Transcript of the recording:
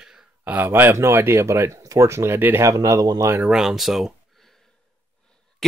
I have no idea, but fortunately I did have another one lying around, so.